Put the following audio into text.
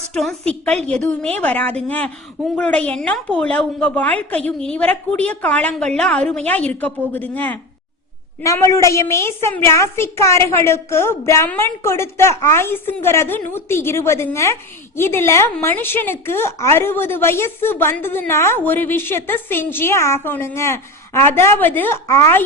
கஷ்டம் சிக்கல் எதுவுமே வராதுங்க. உங்களோட எண்ணம் போல உங்க வாழ்க்கையும் இனி வரக்கூடிய காலங்கள்ல அருமையா இருக்க போகுதுங்க. நம்மளுடைய மேசம் ராசிக்காரர்களுக்கு பிரம்மன் கொடுத்த ஆயுசுங்கிறது 120ங்க. இதுல மனுஷனுக்கு 60 வயசு வந்ததுன்னா ஒரு விஷயத்த செஞ்சே ஆகணுங்க. அதாவது.